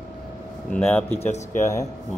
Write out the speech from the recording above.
नया फीचर्स क्या है?